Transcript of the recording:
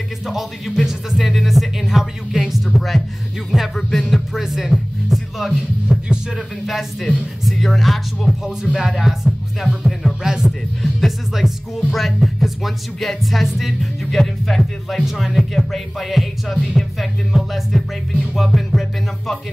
Is to all of you bitches that standing and sitting. How are you gangster, Brett? You've never been to prison. See, look, you should have invested. See, you're an actual poser badass who's never been arrested. This is like school, Brett, cause once you get tested, you get infected like trying to get raped by a HIV infected, molested, raping you up and ripping. I'm fucking.